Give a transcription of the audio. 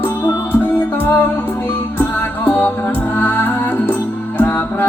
ทุกปีต้องมีการออกร้านกราบพระ